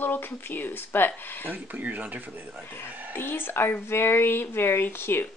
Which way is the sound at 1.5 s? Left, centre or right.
Right.